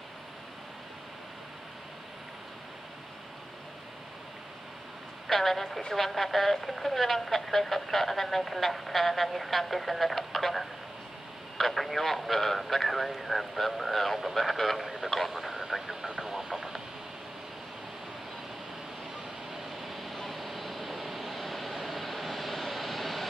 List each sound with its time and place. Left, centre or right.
5.3 s a woman's voice: centre
19.5 s vehicle: centre